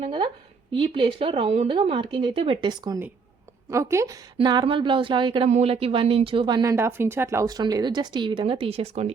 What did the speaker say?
కదా, ఈ ప్లేస్లో రౌండ్గా మార్కింగ్ అయితే పెట్టేసుకోండి. Okay, normal blouse లాగా ఇక్కడ మూలకి 1 ఇంచు 1.5 ఇంచు అట్లా అవసరం లేదు, జస్ట్ ఈ విధంగా తీసేసుకోండి.